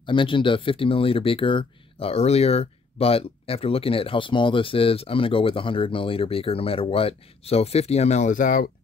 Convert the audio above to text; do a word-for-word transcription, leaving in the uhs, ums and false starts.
I mentioned a fifty milliliter beaker uh, earlier, but after looking at how small this is, I'm gonna go with a hundred milliliter beaker no matter what. So fifty milliliters is out.